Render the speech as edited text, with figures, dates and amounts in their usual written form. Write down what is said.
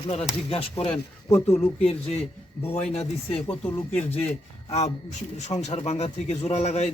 আপনারা জিজ্ঞাসা করেন কত লোকের যে বউয়াইনা দিছে, কত লোকের যে সংসার ভাঙা থেকে জোড়া লাগাই।